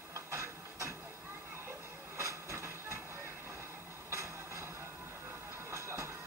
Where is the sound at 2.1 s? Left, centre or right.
Right.